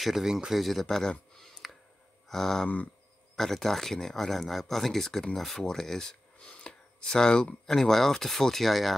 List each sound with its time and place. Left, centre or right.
0.0 s speech: centre
1.6 s a sound: centre
2.2 s speech: centre
6.4 s speech: left; by 8.9 s centre